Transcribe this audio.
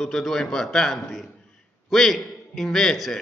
Tutte e due importanti. Qui invece.